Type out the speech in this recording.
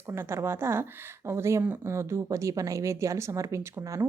తర్వాత ఉదయం ధూపదీప నైవేద్యాలు సమర్పించుకున్నాను.